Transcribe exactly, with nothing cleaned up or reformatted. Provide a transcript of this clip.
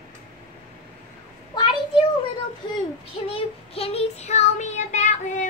Why did he do a little poop? Can you can you tell me about him?